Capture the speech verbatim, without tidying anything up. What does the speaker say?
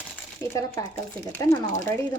ಈ ಥರ ಪ್ಯಾಕಲ್ಲಿ ಸಿಗುತ್ತೆ. ನಾನು ಆಲ್ರೆಡಿ.